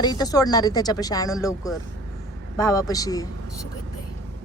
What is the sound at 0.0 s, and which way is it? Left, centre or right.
Speech, centre.